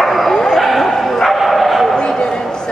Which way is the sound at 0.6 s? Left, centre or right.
Centre.